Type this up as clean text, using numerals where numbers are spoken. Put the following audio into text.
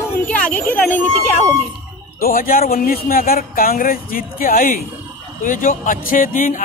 उनके आगे की रणनीति क्या होगी? 2019 में अगर कांग्रेस जीत के आई तो ये जो अच्छे दिन।